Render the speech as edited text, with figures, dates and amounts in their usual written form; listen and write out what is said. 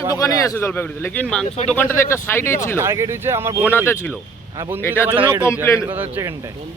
দোকানই আছে জলপাইগুড়িতে, লেকিন মাংস দোকানটাতে একটা সাইডেই ছিল, টার্গেট হয়েছে আমার কোনাতে ছিল। এটার জন্য কমপ্লেন। কথা হচ্ছে এখানটায়।